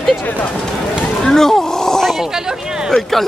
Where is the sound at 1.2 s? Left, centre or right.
Centre.